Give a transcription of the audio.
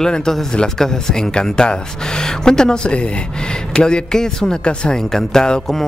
Hablar entonces de las casas encantadas. Cuéntanos, Claudia, ¿qué es una casa encantada?